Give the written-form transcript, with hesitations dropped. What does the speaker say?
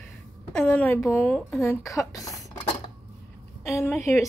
And then my bowl, and then cups. And my favorite.